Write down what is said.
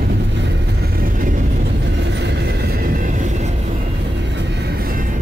(no speech)